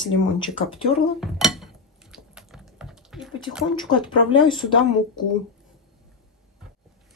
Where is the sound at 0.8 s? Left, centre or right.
Centre.